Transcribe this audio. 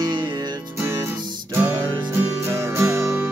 Kids with stars in our eyes.